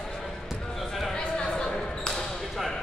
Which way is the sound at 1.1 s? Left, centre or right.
Centre.